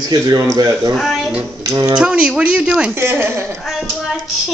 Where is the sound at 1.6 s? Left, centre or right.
Right.